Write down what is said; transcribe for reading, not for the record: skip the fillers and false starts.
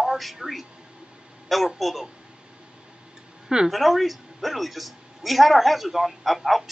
Our street and were pulled over for no reason. Literally, just we had our hazards on, about.